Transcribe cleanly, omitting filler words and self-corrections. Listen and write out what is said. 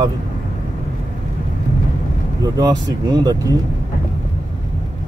Joguei uma segunda aqui.